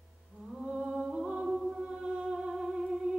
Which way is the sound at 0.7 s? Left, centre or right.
Centre.